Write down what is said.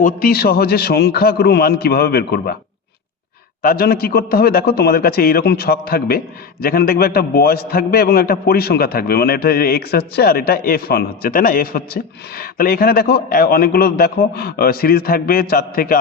অতি সহজে সংখ্যাগুরু মান কিভাবে বের করবা, তার জন্য কি করতে হবে দেখো, তোমাদের কাছে এইরকম ছক থাকবে, যেখানে দেখবে একটা বয়স থাকবে এবং একটা পরিসংখ্যা থাকবে, মানে এটা এক্স হচ্ছে আর এটা F1 হচ্ছে, তাই না, এফ হচ্ছে। তাহলে এখানে দেখো অনেকগুলো দেখো সিরিজ থাকবে, 4 থেকে